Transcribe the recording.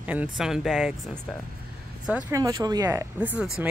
And some in bags and stuff. So that's pretty much where we at. This is a tomato.